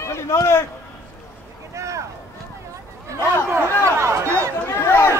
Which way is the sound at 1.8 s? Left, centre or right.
Right.